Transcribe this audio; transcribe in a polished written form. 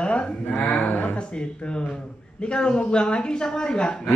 Nah. Ke situ. Ini kalau mau buang lagi bisa kemari, Pak?